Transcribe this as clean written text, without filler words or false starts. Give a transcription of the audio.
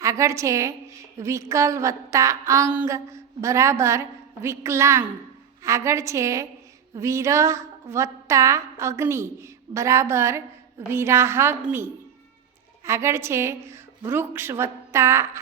આગળ છે વિકલ વત્તા અંગ બરાબર વિકલાંગ. આગળ છે વિરહ વત્તા અગ્નિ બરાબર વિરાહાગ્નિ. આગળ છે વૃક્ષ વત્તા.